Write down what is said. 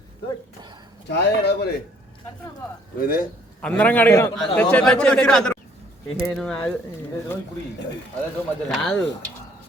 చాయ్ రా మరి. ఏది? అందరం అడిగినాం, తెచ్చే తెచ్చే తెచ్చే. నువ్వు ఆగు. కాదు.